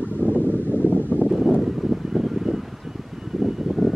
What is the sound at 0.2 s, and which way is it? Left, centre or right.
Wind, right.